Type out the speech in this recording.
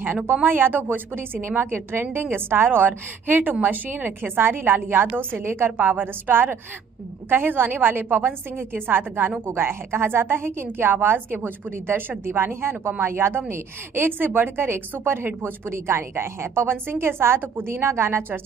Anupama Yadav Bhojpuri cinema के trending star और hit machine Khesari Lal Yadav से लेकर पावर स्टार कहे जाने वाले पवन सिंह के साथ गानों को गाया है। कहा जाता है कि इनकी आवाज के भोजपुरी दर्शक दीवाने हैं। अनुपमा यादव ने एक से बढ़कर एक सुपरहिट भोजपुरी गाने गाए हैं। पवन सिंह के साथ पुदीना गाना चर्चा।